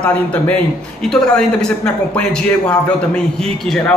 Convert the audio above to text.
Catarina também. E toda a galerinha também sempre me acompanha, Diego, Ravel também, Henrique em geral.